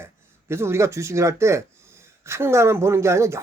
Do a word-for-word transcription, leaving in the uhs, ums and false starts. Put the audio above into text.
그래서 우리가 주식을 할 때 한 가지만 보는 게 아니라.